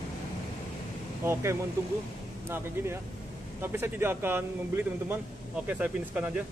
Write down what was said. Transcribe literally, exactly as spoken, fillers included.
Oke, mohon tunggu. Nah, kayak gini ya. Tapi saya tidak akan membeli teman-teman. Oke, saya finishkan aja.